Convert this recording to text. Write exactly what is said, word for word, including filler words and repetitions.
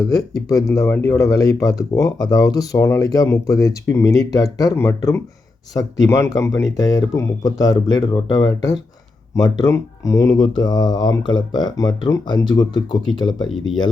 இப்போ இந்த வண்டியோட விலையை பார்த்துக்குவோம். அதாவது சோனாலிகா முப்பது HP mini tractor மற்றும் சக்திமான் கம்பெனி தயாரிப்பு முப்பத்தாறு பிளேடு ரொட்டவேட்டர் மற்றும் மூணு கொத்து ஆம் கலப்பை மற்றும் அஞ்சு கொத்து கொக்கி கலப்பை, இது.